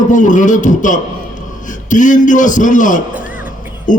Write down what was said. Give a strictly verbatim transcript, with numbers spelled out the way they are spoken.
पाहून रडत होता. तीन दिवस रडला.